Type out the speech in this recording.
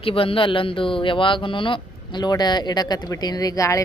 ಬಂದು ಅಲ್ಲೊಂದು ಯಾವಾಗೂ ಲೋಡ ಇಡಕತ್ ಬಿಟ್ಟೀನಿ ರೀ ಗಾಳಿ.